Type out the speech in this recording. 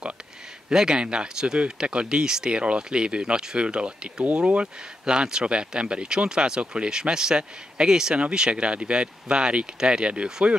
Legendák szövődtek a dísztér alatt lévő nagy föld alatti tóról, láncra vert emberi csontvázakról és messze, egészen a visegrádi várig terjedő folyosókról.